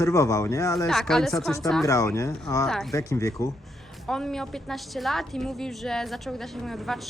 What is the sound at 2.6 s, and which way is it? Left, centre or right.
Speech, centre.